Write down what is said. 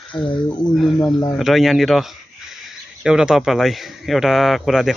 उड्नु मन लाग्यो। र यहाँनिर एउटा तपाईँहरूलाई एउटा कुरा।